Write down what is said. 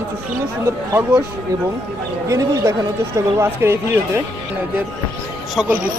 কিছু সুন্দর সুন্দর খরগোশ এবং গিনিপিগ দেখানোর চেষ্টা করবো আজকের এই ভিডিওতে। এদের সকল কিছু।